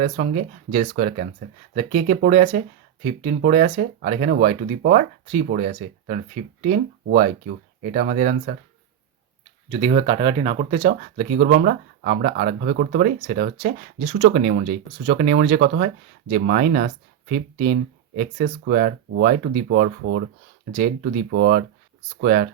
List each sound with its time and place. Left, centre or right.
0.0 s speech: centre
9.6 s speech: centre
20.7 s speech: right